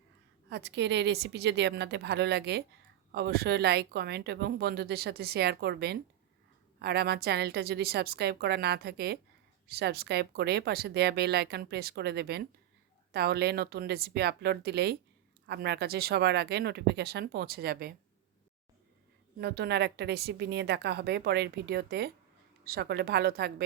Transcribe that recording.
আজকের এই রেসিপি যদি আপনাদের ভালো লাগে অবশ্যই লাইক, কমেন্ট এবং বন্ধুদের সাথে শেয়ার করবেন। আর আমার চ্যানেলটা যদি সাবস্ক্রাইব করা না থাকে, সাবস্ক্রাইব করে পাশে দেয়া bell icon press করে দেবেন, তাহলে নতুন রেসিপি আপলোড দিলেই আপনার কাছে সবার আগে নোটিফিকেশান পৌঁছে যাবে। নতুন আর একটা রেসিপি নিয়ে দেখা হবে পরের ভিডিওতে। সকলে ভালো থাকবে।